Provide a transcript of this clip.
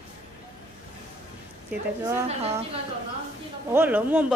Ces tas zog ho, ua lawv muaj.